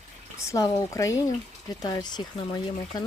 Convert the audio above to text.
Слава Україні! Вітаю всіх на моєму каналі.